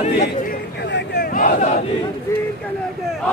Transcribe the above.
छीन के लेंगे आजादी, छीन के लेंगे।